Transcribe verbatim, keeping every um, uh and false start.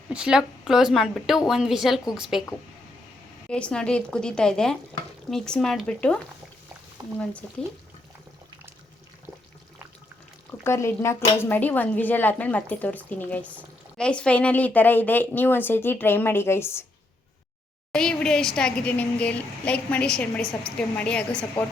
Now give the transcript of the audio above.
ಮುಚ್ಚಳ ಕ್ಲೋಸ್ ಮಾಡಿಬಿಟ್ಟು ಒಂದು ವಿಷಲ್ ಕೂಗಿಸ್ಬೇಕು ಗೈಸ್. ನೋಡಿ, ಇದು ಕುದೀತಾ ಇದೆ. ಮಿಕ್ಸ್ ಮಾಡಿಬಿಟ್ಟು ಹಿಂಗೊಂದ್ಸತಿ ಕುಕ್ಕರ್ ಲಿಡ್ನ ಕ್ಲೋಸ್ ಮಾಡಿ ಒಂದು ವಿಷಲ್ ಆದಮೇಲೆ ಮತ್ತೆ ತೋರಿಸ್ತೀನಿ guys. Guys, finally ಈ ಥರ ಇದೆ. ನೀವು ಒಂದ್ಸತಿ ಟ್ರೈ ಮಾಡಿ ಗೈಸ್. ಈ ವಿಡಿಯೋ ಇಷ್ಟ ಆಗಿದ್ರೆ ನಿಮಗೆ ಲೈಕ್ ಮಾಡಿ, ಶೇರ್ ಮಾಡಿ, ಸಬ್ಸ್ಕ್ರೈಬ್ ಮಾಡಿ ಹಾಗೂ ಸಪೋರ್ಟ್.